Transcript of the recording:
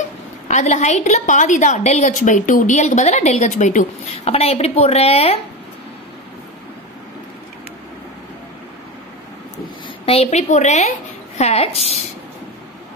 அதுல ஹைட்ல பாதி தான் del H by 2. டிஎல்க்கு பதிலாக del H by 2. அப்ப நான் எப்படி போடுறேன்? H.